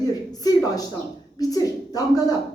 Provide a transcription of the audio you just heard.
Sil baştan, bitir, damgala.